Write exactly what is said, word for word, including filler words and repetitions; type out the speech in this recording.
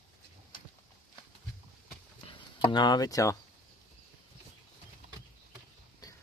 No a vy co?